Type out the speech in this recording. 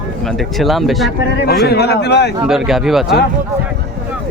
আমরা দেখছিলাম বেশ সুন্দর গাভী বাছুর।